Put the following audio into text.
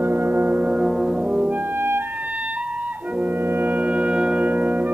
(no speech)